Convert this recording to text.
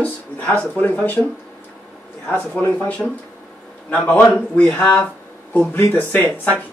It has the following function. It has the following function. Number one, we have complete the circuit.